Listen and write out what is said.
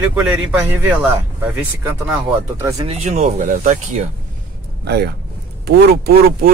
Coleirinho pra revelar, pra ver se canta na roda. Tô trazendo ele de novo, galera. Tá aqui, ó. Aí, ó. Puro, puro, puro.